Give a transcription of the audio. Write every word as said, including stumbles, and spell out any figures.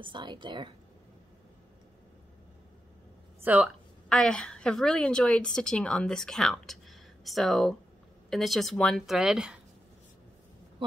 The side there. So I have really enjoyed stitching on this count. So, and it's just one thread.